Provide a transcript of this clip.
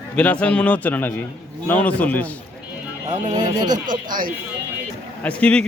বেনাসান মনে হচ্ছে না নাকি? না 39? আজ কি বিক্রি?